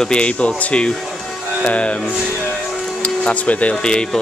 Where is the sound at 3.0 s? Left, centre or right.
Left.